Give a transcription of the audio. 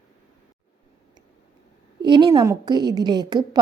ഇനി നമുക്ക് ഇതിലേക്ക്